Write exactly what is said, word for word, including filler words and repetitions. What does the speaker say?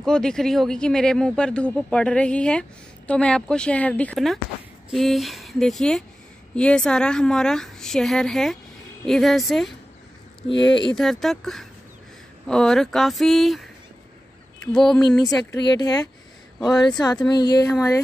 को दिख रही होगी कि मेरे मुंह पर धूप पड़ रही है, तो मैं आपको शहर दिखाना कि देखिए ये सारा हमारा शहर है, इधर से ये इधर तक, और काफ़ी वो मिनी सेक्रेटरीट है और साथ में ये हमारे।